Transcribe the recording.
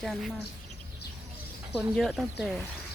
จันทร์มาก คนเยอะตั้งแต่